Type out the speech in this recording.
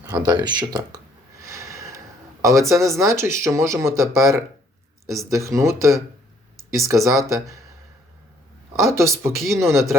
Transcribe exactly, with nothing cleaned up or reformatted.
Гадаю, що так. Але це не значить, що можемо тепер здихнути і сказати, а то спокійно, не треба.